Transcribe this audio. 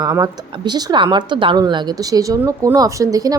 আমার বিশেষ করে আমার তো দারুণ লাগে। তো সেই জন্য কোনো অপশন দেখি না।